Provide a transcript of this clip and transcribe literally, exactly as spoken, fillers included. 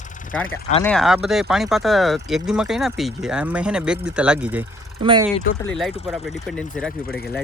કારણ કે આને આ બધા પાણી પાતા એક દીમાં કંઈ ના પી જાય, આમાં હે ને બે દીતા લાગી જાય. એમાં ટોટલી લાઇટ ઉપર આપણે ડિપેન્ડન્સી રાખવી પડે કે લાઇટ.